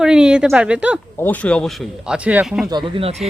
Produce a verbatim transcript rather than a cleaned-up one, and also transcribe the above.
করে নিয়ে যেতে পারবে তো? অবশ্যই অবশ্যই আছে, এখনো যতদিন আছে।